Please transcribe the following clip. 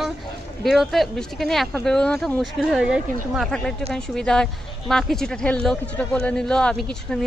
বেরোতে বৃষ্টিকে নিয়ে একা বেরোনোটা মুশকিল হয়ে যায়, কিন্তু মা থাকলে একটুখানি সুবিধা হয়। মা কিছুটা ঠেললো, কিছুটা কোলে নিল, আমি কিছুটা।